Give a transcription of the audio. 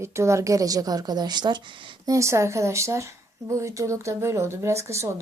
Videolar gelecek arkadaşlar. Neyse arkadaşlar. Bu videoluk da böyle oldu. Biraz kısa oldu.